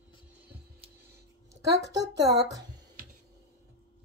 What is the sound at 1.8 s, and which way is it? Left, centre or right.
Speech, centre.